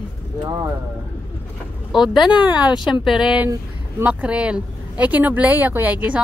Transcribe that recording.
Ja. Og den er kjemperen makrell. Ikke noe bleie, kuya, ikke sant?